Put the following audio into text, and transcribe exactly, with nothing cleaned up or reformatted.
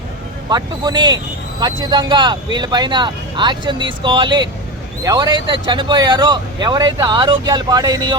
పట్టుకుని ఖచ్చితంగా వీళ్ళపైన యాక్షన్ తీసుకోవాలి. ఎవరైతే చనిపోయారో, ఎవరైతే ఆరోగ్యాలు పాడైనాయో.